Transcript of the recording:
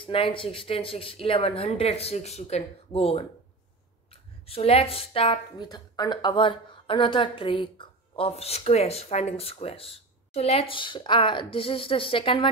9 6, 10 6, 11, 106, you can go on. So let's start with our another trick of squares, finding squares. So let's this is the second one.